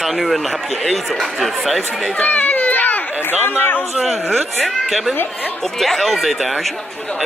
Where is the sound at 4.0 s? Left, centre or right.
Centre.